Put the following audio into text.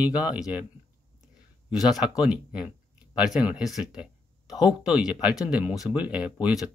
이제 유사 사건이 발생을 했을 때 더욱더 이제 발전된 모습을 보여줬다.